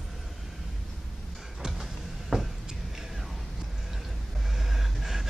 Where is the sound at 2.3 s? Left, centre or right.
Centre.